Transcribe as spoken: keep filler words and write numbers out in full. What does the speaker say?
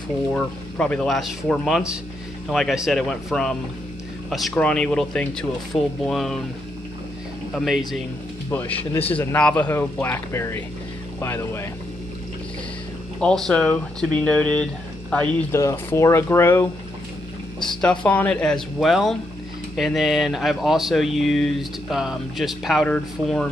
For probably the last four months. And like I said, it went from a scrawny little thing to a full-blown amazing bush. And this is a Navajo blackberry, by the way. Also to be noted, I used the FloraGro stuff on it as well. And then I've also used um, just powdered form.